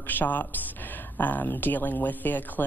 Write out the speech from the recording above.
Workshops dealing with the eclipse.